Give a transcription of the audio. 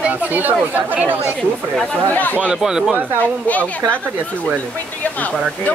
Azufre, volcánico, azufre, eso es Ponle, ponle, ponle. Tú vas a un cráter y así huele. ¿Y para qué?